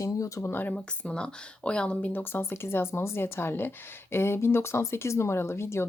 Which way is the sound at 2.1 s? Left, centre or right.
Left.